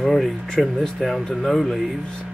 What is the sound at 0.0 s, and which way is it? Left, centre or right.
Speech, centre.